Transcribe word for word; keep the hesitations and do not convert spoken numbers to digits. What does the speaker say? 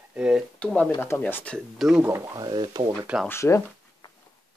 Tu mamy natomiast drugą połowę planszy.